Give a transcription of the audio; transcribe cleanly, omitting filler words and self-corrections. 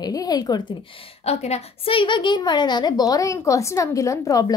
ಹೇಳಿ ಹೇಳ್ಕೊಡ್ತೀನಿ, ಓಕೆನಾ? ಸೊ ಇವಾಗ ಏನು ಮಾಡೋಣ ಅಂದರೆ, ಬಾರೋಯಿಂಗ್ ಕಾಸ್ಟ್ ನಮ್ಗೆ ಇಲ್ಲೊಂದು ಪ್ರಾಬ್ಲಮ್.